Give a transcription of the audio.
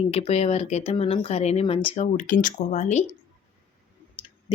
ఇంకిపోయే వరకు అయితే మనం కర్రీని మంచిగా ఉడికించుకోవాలి.